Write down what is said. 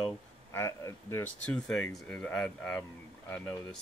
There's two things, and I know this.